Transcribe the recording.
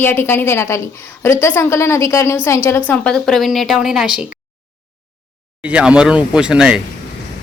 या ठिकाणी देण्यात आली. वृत्तसंकलन अधिकार न्यूज, संचालक संपादक प्रवीण नेटावणे, नाशिक. जे आमरण उपोषण आहे.